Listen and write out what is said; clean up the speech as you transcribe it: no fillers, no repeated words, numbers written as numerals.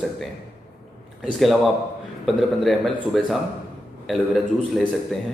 सकते हैं। इसके अलावा आप 15-15 ml सुबह शाम aloe vera juice ले सकते हैं।